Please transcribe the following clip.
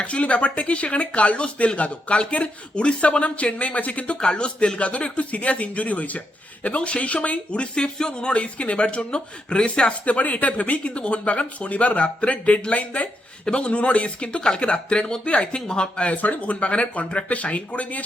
Actually ব্যাপারটা কি, সেখানে কার্লোস দেলগাদো, কালকের উড়িষ্যা বনাম চেন্নাই ম্যাচে কিন্তু কার্লোস দেলগাদোর একটু সিরিয়াস ইনজুরি হয়েছে এবং সেই সময় উড়িষ্যা এফসিও নুনো রেইসকে নেবার জন্য রেসে আসতে পারে, এটা ভেবেই কিন্তু মোহনবাগান শনিবার রাত্রের ডেডলাইন দেয় এবং নুনো রেইস কিন্তু কালকে রাত্রের মধ্যে I think মোহনবাগানের কন্ট্রাক্টে সাইন করে দিয়েছে।